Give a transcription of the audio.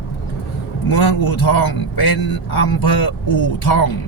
เมืองอู่ทองเป็นอำเภออู่ทอง